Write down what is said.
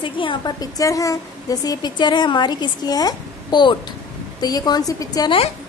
जैसे कि यहाँ पर पिक्चर है, जैसे ये पिक्चर है हमारी किसकी है? पोर्ट। तो ये कौन सी पिक्चर है?